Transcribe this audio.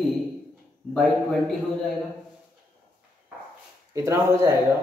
By 20 हो जाएगा, इतना हो जाएगा।